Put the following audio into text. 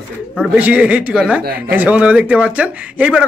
বেশি এইটি করে না। এই যে বন্ধুরা দেখতে পাচ্ছেন, এই।